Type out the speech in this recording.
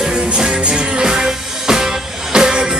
Treat you right.